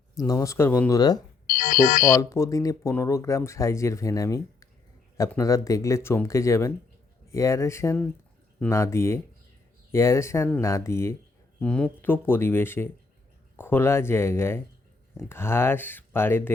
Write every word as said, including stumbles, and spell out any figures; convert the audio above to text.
নমস্কার বন্ধুরা, খুব অল্প দিনে পনেরো গ্রাম সাইজের ভেনামি আপনারা দেখলে চমকে যাবেন। এয়ারেশন না দিয়ে এয়ারেশন না দিয়ে মুক্ত পরিবেশে খোলা জায়গায় ঘাস পাড়ে।